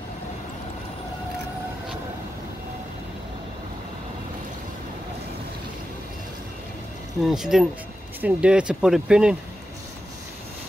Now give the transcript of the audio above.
And she didn't dare to put a pin in.